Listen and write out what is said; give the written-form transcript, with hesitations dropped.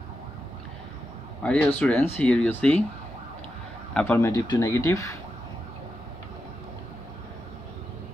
My dear students, here you see affirmative to negative.